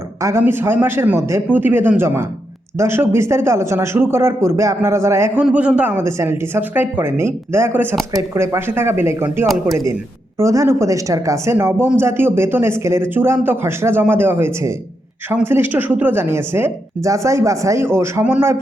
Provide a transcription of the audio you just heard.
আগামী 6 মাসের মধ্যে প্রতিবেদন জমা। দর্শক, বিস্তারিত আলোচনা শুরু করার পূর্বে আপনারা যারা এখন পর্যন্ত আমাদের চ্যানেলটি সাবস্ক্রাইব করেননি, দয়া করে সাবস্ক্রাইব করে পাশে থাকা বেল আইকনটি অল করে দিন। প্রধান উপদেষ্টার কাছে নবম জাতীয় বেতন স্কেলের চূড়ান্ত খসড়া জমা দেওয়া হয়েছে। সংশ্লিষ্ট সূত্র জানিয়েছে, যাচাই বাছাই ও সমন্বয়।